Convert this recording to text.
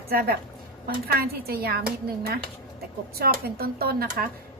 จะแบบค่อนข้างที่จะยาวนิดนึงนะ แต่กบชอบเป็นต้นๆนะคะ